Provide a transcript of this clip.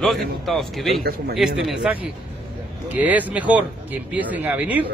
Los diputados que ven este mensaje, que es mejor que empiecen a venir.